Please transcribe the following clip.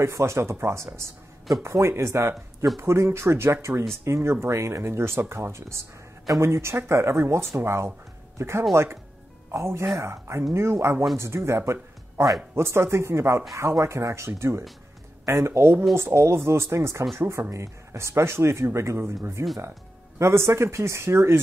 Fleshed out the process. The point is that you're putting trajectories in your brain and in your subconscious. And when you check that every once in a while, you're kind of like, oh yeah, I knew I wanted to do that, but all right, let's start thinking about how I can actually do it. And almost all of those things come true for me, especially if you regularly review that. Now, the second piece here is